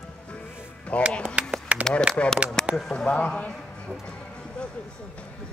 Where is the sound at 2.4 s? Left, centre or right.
Right.